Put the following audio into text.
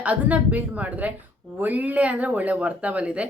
ಅದನ್ನ ಬಿಲ್ಡ್ ಮಾಡಿದ್ರೆ ಒಳ್ಳೆ ಅಂದರೆ ಒಳ್ಳೆ ವರ್ತಬಲ್ ಇದೆ.